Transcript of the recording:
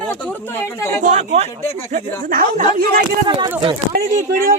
ನಾವು ಈಗ ಆಗಿರೋದಲ್ಲ ಅದು. ಹೇಳಿದ್ವಿ.